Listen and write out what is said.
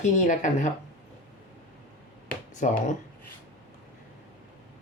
ที่นี่แล้วกันนะครับ สอง